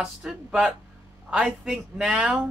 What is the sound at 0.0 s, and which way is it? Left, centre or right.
A woman's voice, centre.